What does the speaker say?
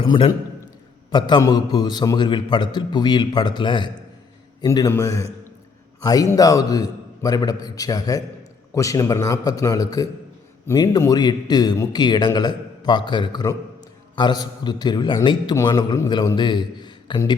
வளமுடன். 10ஆம் வகுப்பு சமூக அறிவியல் பாடத்தில் புவியியல் பாடத்தில் இன்று நம்ம ஐந்தாவது வரைபட பயிற்சியாக கொஸ்டின் நம்பர் 44க்கு மீண்டும் ஒரு 8 முக்கிய இடங்களை பார்க்க இருக்கிறோம். அரசு பொதுத் தேர்வில் அனைத்து மாணவர்களும் இதில் கண்டிப்பாக.